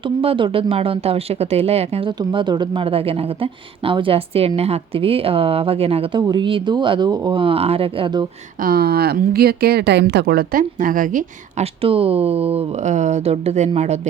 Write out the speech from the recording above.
ತುಂಬ ದೊಡ್ಡದು ಮಾಡುವಂಥ ಅವಶ್ಯಕತೆ ಇಲ್ಲ, ಯಾಕೆಂದರೆ ತುಂಬ ದೊಡ್ಡದು ಮಾಡಿದಾಗ ಏನಾಗುತ್ತೆ, ನಾವು ಜಾಸ್ತಿ ಎಣ್ಣೆ ಹಾಕ್ತೀವಿ, ಆವಾಗ ಏನಾಗುತ್ತೆ, ಉರಿದು ಅದು ಅದು ಮುಗಿಯೋಕ್ಕೆ ಟೈಮ್ ತಗೊಳುತ್ತೆ. ಹಾಗಾಗಿ ಅಷ್ಟು ದೊಡ್ಡದೇನು ಮಾಡೋದು.